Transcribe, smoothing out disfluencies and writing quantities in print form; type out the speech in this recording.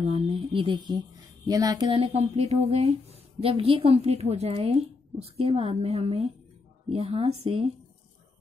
ये देखिए ये अनार के दाने कंप्लीट हो गए। जब ये कंप्लीट हो जाए उसके बाद में हमें यहाँ से।